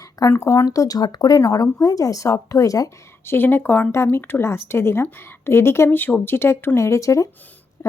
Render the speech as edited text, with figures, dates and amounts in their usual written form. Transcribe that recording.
কারণ কর্ন তো ঝট করে নরম হয়ে যায়, সফট হয়ে যায়, সেই জন্য কর্নটা আমি একটু লাস্টে দিলাম। তো এদিকে আমি সবজিটা একটু নেড়ে চেড়ে।